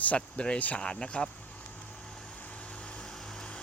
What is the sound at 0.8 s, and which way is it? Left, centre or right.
Speech, centre.